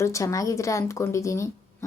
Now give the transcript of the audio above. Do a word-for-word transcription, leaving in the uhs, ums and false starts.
ಚೆನ್ನಾಗಿದ್ದೀರಾ ಅಂದ್ಕೊಂಡಿದ್ದೀನಿ.